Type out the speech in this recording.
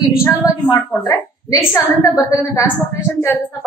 ವಿಶಾಲವಾಗಿ ಮಾಡ್ಕೊಂಡ್ರೆ ನೆಕ್ಸ್ಟ್ ಅದರಿಂದ ಬರ್ತಕ್ಕಂಥ ಟ್ರಾನ್ಸ್ಪೋರ್ಟೇಷನ್ ಚಾರ್ಜಸ್.